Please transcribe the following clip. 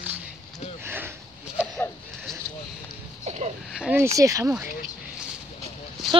أنا نسيت افهمك.